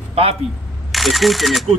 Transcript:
Papi, escúcheme, escúcheme.